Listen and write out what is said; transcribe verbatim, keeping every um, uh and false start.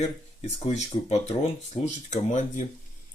Із кличкою Патрон служить команді.